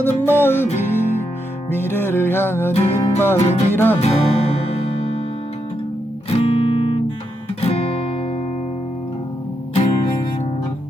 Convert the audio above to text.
마음이 미래를 향하는 마음이라면.